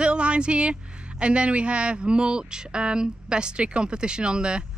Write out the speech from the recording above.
Little lines here, and then we have mulch best trick competition on the